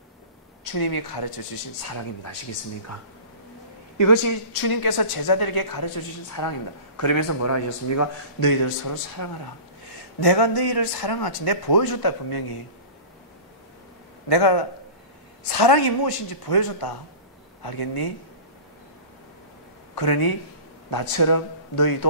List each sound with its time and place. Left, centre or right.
0.7 s a woman's voice: left
1.9 s a man's voice: left
4.0 s a woman's voice: left
10.2 s a woman's voice: left
14.3 s a man's voice: left
20.0 s a woman's voice: left